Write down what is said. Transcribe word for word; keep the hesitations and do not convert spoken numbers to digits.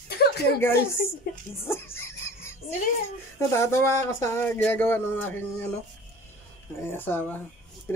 Here guys. Natatawa ako sa ginagawa ng aking ano, ay, asawa.